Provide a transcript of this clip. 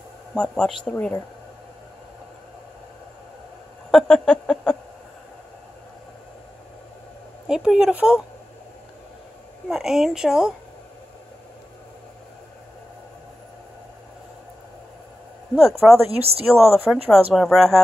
Watch the reader. Hey, beautiful. My angel. Look, for all that you steal all the french fries whenever I have.